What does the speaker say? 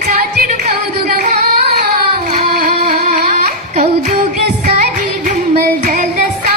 ചാറ്റിടും കൗതുകമാ. കൗതുക സരിരുമ്മൽ ജലസ.